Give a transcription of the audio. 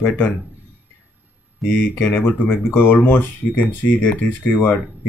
pattern he can able to make, because almost you can see that risk reward.